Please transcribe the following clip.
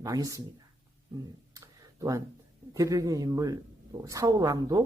망했습니다. 또한 대표적인 인물 또 사울 왕도.